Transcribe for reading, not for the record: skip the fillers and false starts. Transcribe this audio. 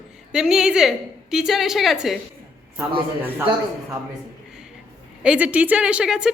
তেমনি এই যে টিচার এসে গেছে, এই যে টিচার এসে গেছে।